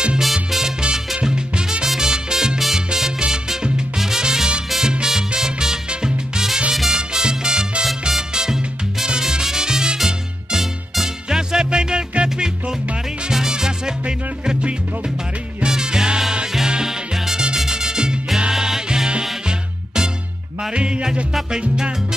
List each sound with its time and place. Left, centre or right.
0.2 s salsa music: centre
3.2 s music: centre
4.6 s salsa music: centre
5.9 s music: centre
7.0 s salsa music: centre
8.1 s music: centre
20.7 s music: right